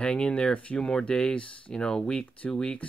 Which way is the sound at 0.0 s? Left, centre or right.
Left.